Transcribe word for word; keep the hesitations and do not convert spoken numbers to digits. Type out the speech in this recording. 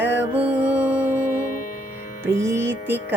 ಪ್ರೀತಿ.